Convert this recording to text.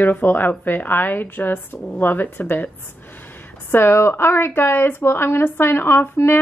Beautiful outfit. I just love it to bits. So, all right, guys. Well, I'm going to sign off now.